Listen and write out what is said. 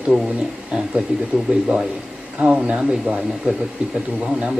ตูเนี่ยเปิดปิดประตูบ่อยๆเข้าห้องน้ำบ่อยๆเนี่ยเปิดปิดประตูห้องน้ำ